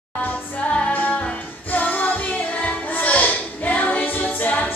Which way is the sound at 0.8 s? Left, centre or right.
Left.